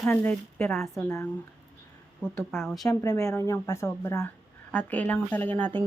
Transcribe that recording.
800 piraso ng puto pao. Siyempre, meron niyang pasobra. At kailangan talaga natin.